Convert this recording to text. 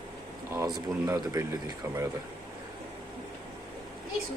Ağzı burnu nerede belli değil kamerada. Neyse.